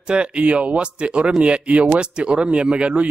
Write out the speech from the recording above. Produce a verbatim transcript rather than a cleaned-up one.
Iyo West Oromia iyo West Oromia magaalooyin.